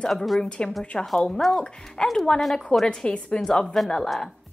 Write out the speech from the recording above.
Of room temperature whole milk and 1 1/4 teaspoons of vanilla.